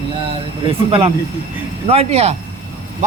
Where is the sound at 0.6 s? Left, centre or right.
Centre.